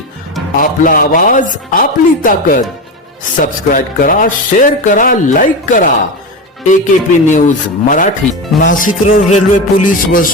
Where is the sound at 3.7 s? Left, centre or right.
Left.